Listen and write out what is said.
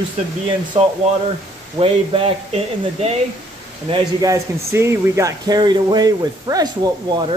Used to be in salt water way back in the day. And as you guys can see, we got carried away with fresh water.